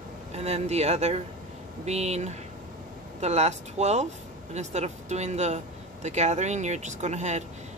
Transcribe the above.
And then the other being the last 12, and instead of doing the gathering, you're just going ahead.